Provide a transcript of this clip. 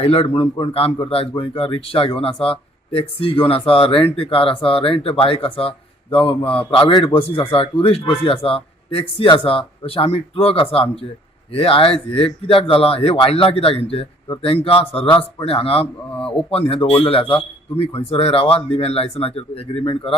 Pilot म्हणून कोण काम करता. आयज गोंयकार रिक्षा घेवन आसा, टॅक्सी घेवन आसा, रेंट कार आसा, रेंट बायक आसा, जावं प्रायवेट बसीस आसा, ट्युरिस्ट बसी आसा, टॅक्सी आसा, तशें आमी ट्रक आसा आमचे. हे आयज हे कित्याक जाला, हे वाडलां कित्याक हेंचे, तर तांकां सर्रासपणे हांगा ओपन हें दवरलेलें आसा. तुमी खंयसरय रावात, लिव एन लायसनाचेर एग्रीमेंट करा.